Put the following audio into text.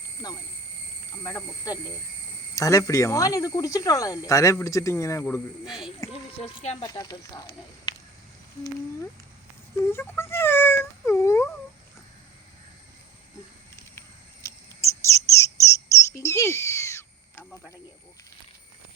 എന്നാ മോനെ, അമ്മയുടെ മുത്തല്ലേ. തലേ പിടിയാ. മോൻ ഇത് കുടിച്ചിട്ടുള്ളതല്ലേ? തലേ പിടിച്ചിട്ട് ഇങ്ങനെ കൊടുക്ക്. പിന്നെ ഇത് വിശ്വസിക്കാൻ പറ്റാത്തൊരു സാധനം ഇത്. പിങ്കി, അമ്മ പിണങ്ങിയ പോ.